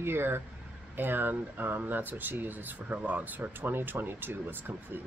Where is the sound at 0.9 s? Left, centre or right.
Right.